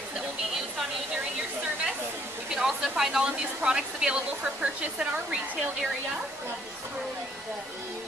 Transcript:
That will be used on you during your service. You can also find all of these products available for purchase in our retail area.